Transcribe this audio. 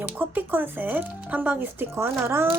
이 커피 컨셉 판박이 스티커 하나랑.